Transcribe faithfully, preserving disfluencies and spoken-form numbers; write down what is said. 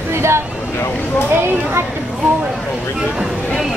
Aim at the bullet.